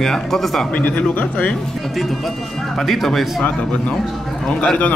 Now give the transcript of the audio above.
Ya, ¿cuánto está? 26 lucas, ¿está bien? Patito, pato. Patito, pues. Pato, pues, ¿no? Un cabrito.